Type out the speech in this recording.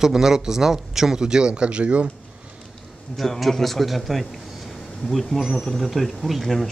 Чтобы народ-то знал, что мы тут делаем, как живем, что Да, можно происходит. Подготовить. Будет можно подготовить курс для.